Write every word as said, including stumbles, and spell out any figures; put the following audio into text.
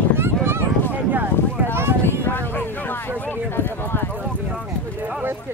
It does, because no matter if you win or lose, you still should be able to come off that field and be okay. Worst.